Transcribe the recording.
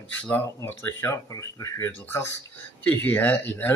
بصله ومطيشه وخرجت له شوية د الخس، تيجي هائل.